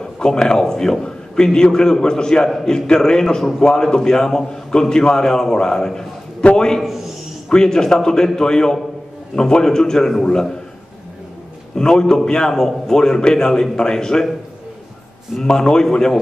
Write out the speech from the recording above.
Come è ovvio. Quindi io credo che questo sia il terreno sul quale dobbiamo continuare a lavorare. Poi, qui è già stato detto e io non voglio aggiungere nulla, noi dobbiamo voler bene alle imprese, ma noi vogliamo